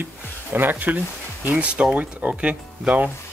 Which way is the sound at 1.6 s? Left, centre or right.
Right.